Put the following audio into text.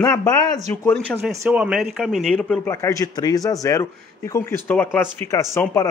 Na base, o Corinthians venceu o América Mineiro pelo placar de 3-0 e conquistou a classificação para